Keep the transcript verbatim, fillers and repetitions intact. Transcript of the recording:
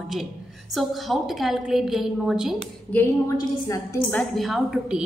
Margin. So how to calculate gain margin? Gain margin is nothing but we have to take